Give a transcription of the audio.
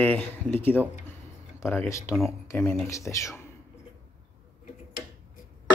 Líquido para que esto no queme en exceso.